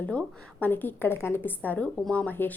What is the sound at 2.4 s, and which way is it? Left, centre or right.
Speech, left.